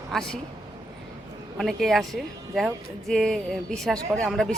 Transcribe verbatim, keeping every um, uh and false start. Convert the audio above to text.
আসি, অনেকেই আসে। যাই হোক, যে বিশ্বাস করে আমরা।